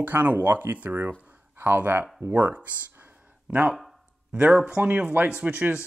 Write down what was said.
We'll kind of walk you through how that works. Now, there are plenty of light switches.